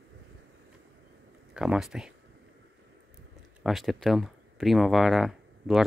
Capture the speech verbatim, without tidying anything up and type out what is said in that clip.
Cam asta e. Așteptăm primăvara doar.